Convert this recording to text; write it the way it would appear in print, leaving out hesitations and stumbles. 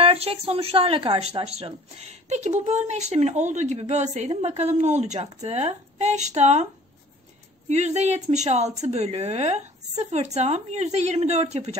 Gerçek sonuçlarla karşılaştıralım. Peki bu bölme işlemini olduğu gibi bölseydim bakalım ne olacaktı? 5 tam %76 bölü 0 tam %24 yapacak.